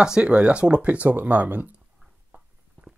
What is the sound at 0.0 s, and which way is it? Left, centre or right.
Speech, centre.